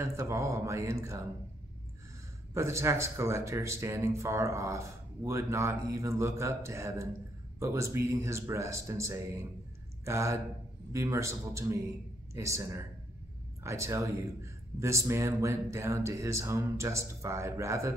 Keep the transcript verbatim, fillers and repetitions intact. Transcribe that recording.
Of all my income. But the tax collector, standing far off, would not even look up to heaven, but was beating his breast and saying, God, be merciful to me, a sinner. I tell you, this man went down to his home justified rather